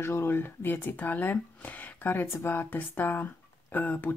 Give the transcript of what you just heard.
Jurul vieții tale, care îți va testa.